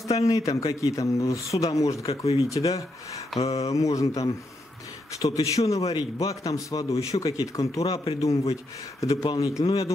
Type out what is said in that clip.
Остальные там какие там, сюда можно, как вы видите, да, можно там что-то еще наварить, бак там с водой, еще какие-то контура придумывать дополнительно. Ну, я думаю,